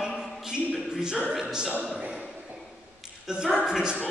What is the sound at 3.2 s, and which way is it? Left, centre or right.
Speech, centre.